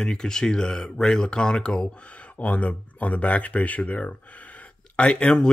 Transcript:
And you can see the Ray Laconico on the backspacer there. I am